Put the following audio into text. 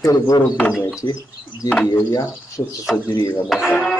Теперь вырубим эти деревья. Что это за деревья?